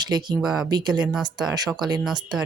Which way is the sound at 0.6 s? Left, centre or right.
Centre.